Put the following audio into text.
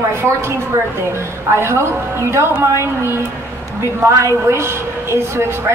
My 14th birthday. I hope you don't mind me. My wish is to express.